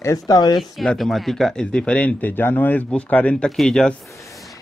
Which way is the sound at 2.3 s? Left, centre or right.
Left.